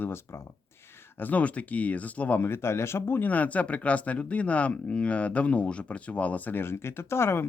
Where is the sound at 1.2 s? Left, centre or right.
Left.